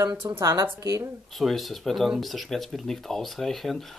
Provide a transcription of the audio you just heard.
Dann zum Zahnarzt gehen? So ist es, weil dann ist das Schmerzmittel nicht ausreichend.